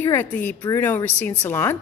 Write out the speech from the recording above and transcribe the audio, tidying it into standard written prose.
Here at the Bruno Racine Salon.